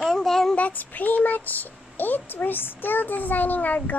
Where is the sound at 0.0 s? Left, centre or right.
Centre.